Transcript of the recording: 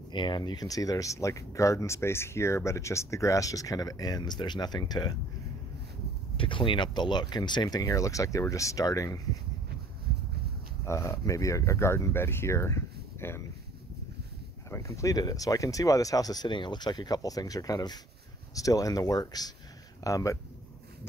And you can see there's like garden space here, but it just, the grass just kind of ends. There's nothing to clean up the look. And same thing here, it looks like they were just starting maybe a garden bed here and haven't completed it. So I can see why this house is sitting. It looks like a couple things are kind of still in the works. But